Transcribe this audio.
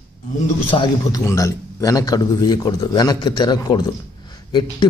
ముందుకు సాగిపోతూ ఉండాలి. వెనక్కి అడుగు వేయకూడదు, వెనక్కి తిరగకూడదు. ఎట్టి.